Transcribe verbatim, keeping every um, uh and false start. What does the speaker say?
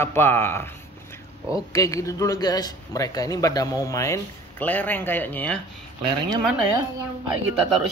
Apa? Oke, gitu dulu guys. Mereka ini pada mau main kelereng kayaknya ya. Kelerengnya mana ya? Ayo kita taruh.